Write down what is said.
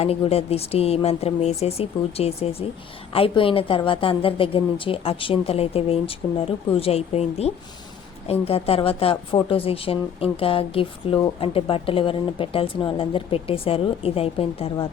అని కూడా దిష్టి మంత్రం వేసేసి పూజ చేసేసి అయిపోయిన తర్వాత అందరి దగ్గర నుంచి అక్షింతలు అయితే వేయించుకున్నారు. పూజ అయిపోయింది. ఇంకా తర్వాత ఫోటో సెషన్, ఇంకా గిఫ్ట్లు అంటే బట్టలు ఎవరైనా పెట్టాల్సిన వాళ్ళందరూ పెట్టేశారు. ఇది అయిపోయిన తర్వాత.